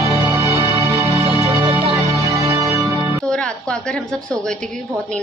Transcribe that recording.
तो रात को आकर हम सब सो गए थे क्योंकि बहुत नींद।